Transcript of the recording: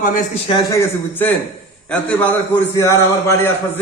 আমি আজকে শেষ হয়ে গেছে বুঝছেন, এত বাজার করেছি আর আমার বাড়ি আশপাশ।